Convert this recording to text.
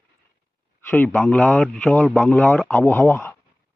সেই বাংলার জল, বাংলার আবহাওয়া।